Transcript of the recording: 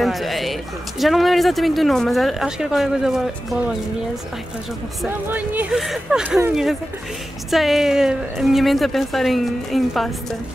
Já não me lembro exatamente do nome, mas acho que era qualquer coisa bolognese. Ai pá, já não sei. Bolognese. Isto é a minha mente a pensar em pasta.